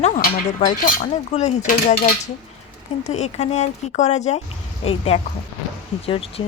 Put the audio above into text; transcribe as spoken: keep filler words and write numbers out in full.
না, আমাদের বাড়িতে অনেকগুলো হিঁচড় গাছ আছে, কিন্তু এখানে আর কি করা যায়। এই দেখো হিঁচড়।